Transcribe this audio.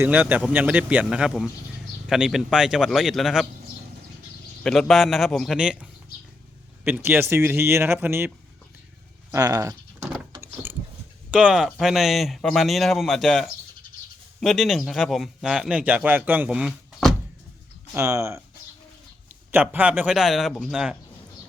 ถึงแล้วแต่ผมยังไม่ได้เปลี่ยนนะครับผม คันนี้เป็นป้ายจังหวัดร้อยเอ็ดแล้วนะครับ เป็นรถบ้านนะครับ ผมคันนี้ เป็นเกียร์ CVT นะครับคันนี้ ก็ภายในประมาณนี้นะครับ ผมอาจจะ มืดนิดหนึ่งนะครับ ผมนะเนื่องจากว่ากล้องผม จับภาพไม่ค่อยได้เลยนะครับ ผมนะ